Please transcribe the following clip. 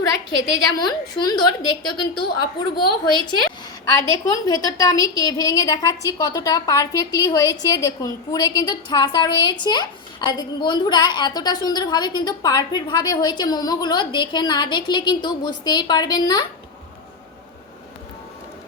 খেতে যেমন সুন্দর, দেখতেও কিন্তু অপূর্ব হয়েছে। আর দেখুন ভেতরটা আমি ভেঙে দেখাচ্ছি কতটা পারফেক্টলি হয়েছে। দেখুন পুরে কিন্তু ঠাসা রয়েছে। আর বন্ধুরা, এতটা সুন্দরভাবে কিন্তু পারফেক্টভাবে হয়েছে মোমোগুলো, দেখে না দেখলে কিন্তু বুঝতেই পারবেন না।